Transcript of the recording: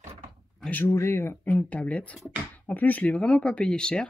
Je voulais une tablette. En plus, je l'ai vraiment pas payé cher.